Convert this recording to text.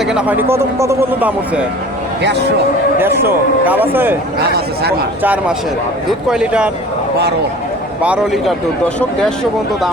কেনা হয়নি। কত কত পর্যন্ত দাম উঠছে? 150। 150। গাব আছে? গাব আছে 4 মাস। 4 মাসের। দুধ কয় লিটার? 12। 12 লিটার দুধ। দর্শক, 150 পর্যন্ত দাম।